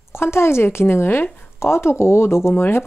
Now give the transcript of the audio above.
퀀타이즈 기능을 꺼두고 녹음을